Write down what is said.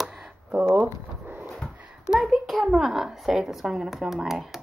for my big camera. So that's what I'm going to film my